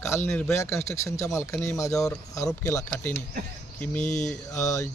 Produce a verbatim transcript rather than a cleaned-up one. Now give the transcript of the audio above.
काल निर्भया कन्स्ट्रक्शनच्या मालकाने माझ्यावर आरोप केला काटेने की मी अ,